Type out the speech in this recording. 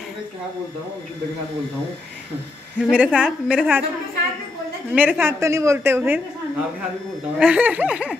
क्या बोलता हूँ, के साथ बोलता हूँ। मेरे साथ तो नहीं बोलते हो फिर? आपके साथ भी बोलता हूँ।